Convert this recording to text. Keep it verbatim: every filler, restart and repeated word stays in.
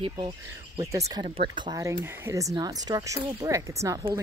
People with this kind of brick cladding. It is not structural brick. It's not holding.